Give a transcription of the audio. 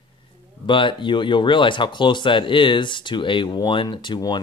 But you'll realize how close that is to a 1-to-1